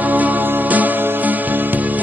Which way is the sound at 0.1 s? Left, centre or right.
Right.